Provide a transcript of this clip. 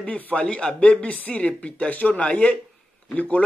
Fally abebisi réputation na ye likolo.